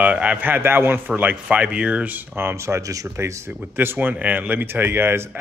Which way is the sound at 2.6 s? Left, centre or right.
Right.